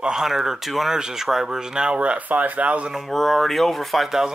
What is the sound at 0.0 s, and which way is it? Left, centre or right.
Speech, centre.